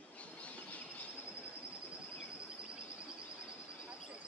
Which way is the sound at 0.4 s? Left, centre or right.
Left.